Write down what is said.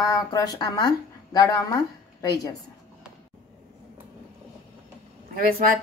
Crush આમાં ગાળવામાં રહી જશે. હવે સ્વાદ.